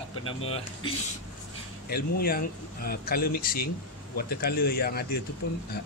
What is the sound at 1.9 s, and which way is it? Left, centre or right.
Speech, left.